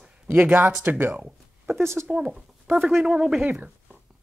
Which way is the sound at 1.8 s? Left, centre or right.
Right.